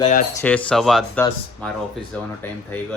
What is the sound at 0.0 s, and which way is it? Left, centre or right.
Speech, left.